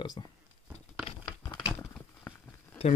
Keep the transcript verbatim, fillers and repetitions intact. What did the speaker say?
Biraz da.